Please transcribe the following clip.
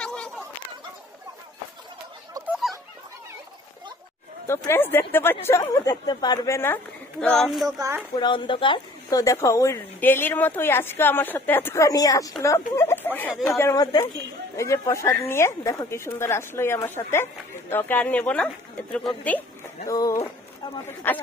তো ফ্রেন্ডস দেখতে পাচ্ছ, দেখতে পারবে না, পুরো অন্ধকার, পুরো অন্ধকার। তো দেখো ওই ডেলির মতোই আজকে আমার সাথে এতখানি আসলো পূজার মধ্যে, ওই যে প্রসাদ নিয়ে দেখো কি সুন্দর আসলোই আমার সাথে। তো ওকে আর নেবো না এতটুকু অব্দি। তো।